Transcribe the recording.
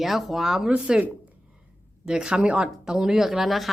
ยความรู้สึก The Chariot ต้องเลือกแล้วนะคะ